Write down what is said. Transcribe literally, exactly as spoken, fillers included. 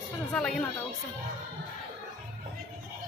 Jalagina tabuk.